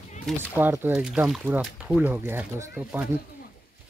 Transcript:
उस पार तो एकदम पूरा फुल हो गया है दोस्तों पानी।